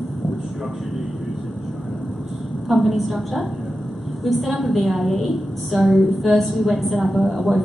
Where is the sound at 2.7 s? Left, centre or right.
Centre.